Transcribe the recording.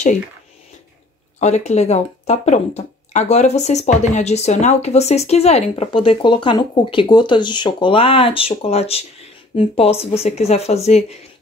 Olha que legal, tá pronta. Agora vocês podem adicionar o que vocês quiserem para poder colocar no cookie. Gotas de chocolate, chocolate em pó, se você quiser fazer.